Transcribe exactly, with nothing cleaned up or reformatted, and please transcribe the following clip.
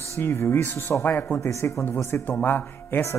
Possível. Isso só vai acontecer quando você tomar essa